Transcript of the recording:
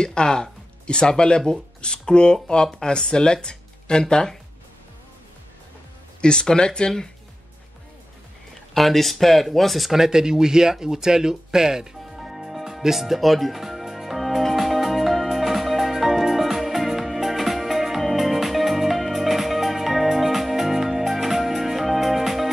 R is available. Scroll up and select enter. It's connecting and it's paired. Once it's connected, you will hear it will tell you paired. This is the audio.